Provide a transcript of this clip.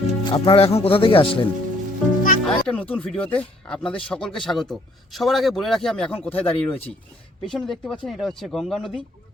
আপনারা এখন কোথা থেকে আসলেন? আর একটা নতুন ভিডিওতে আপনাদের সকলকে স্বাগত। সবার আগে বলে রাখি আমি এখন কোথায় দাঁড়িয়ে রয়েছি। পেছনে দেখতে পাচ্ছেন এটা হচ্ছে গঙ্গা নদী।